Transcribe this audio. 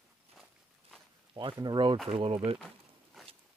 Walking the road for a little bit.